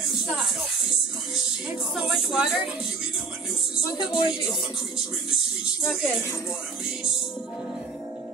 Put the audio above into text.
Stop. I had so much water. 1 cup of orange juice. Not good.